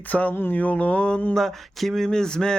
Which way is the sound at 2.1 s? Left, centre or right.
Centre.